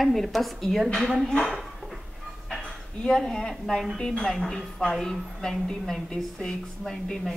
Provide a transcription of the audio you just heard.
मेरे पास year given है, year है 1995, 1996, 19।